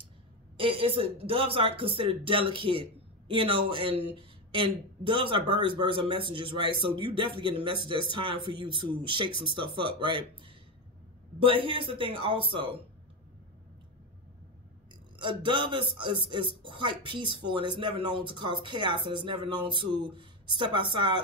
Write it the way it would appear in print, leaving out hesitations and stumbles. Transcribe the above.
Doves aren't considered delicate, you know, and doves are birds, birds are messengers, right? So you definitely get a message that it's time for you to shake some stuff up, right? But here's the thing also. A dove is quite peaceful and is never known to cause chaos and is never known to step outside.